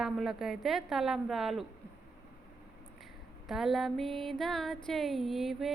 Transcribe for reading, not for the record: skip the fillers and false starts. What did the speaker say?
రాములకైతే తలంబ్రాలు. తల మీద చెయ్యి.